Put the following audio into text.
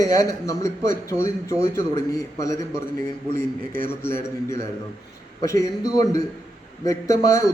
നമ്മളിപ്പോൾ ചോദ്യം ചോദിച്ചു തുടങ്ങി, പലരും പറഞ്ഞു നിവിൻ പോളി കേരളത്തിലായിരുന്നു, ഇന്ത്യയിലായിരുന്നു. പക്ഷേ എന്തുകൊണ്ട് വ്യക്തമായ